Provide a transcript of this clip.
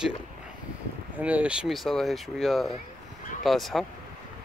هنا الشميسه راهي شوية قاصحة.